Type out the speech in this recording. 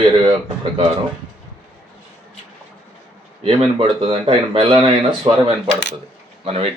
21 ప్రకారం ఏం వినపడుతుంది అంటే ఆయన మెల్లనైన స్వరం వినపడుతుంది. మనం.